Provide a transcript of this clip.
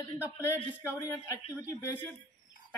The play, discovery and activity based.